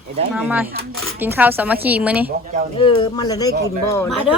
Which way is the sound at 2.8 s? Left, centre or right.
Centre.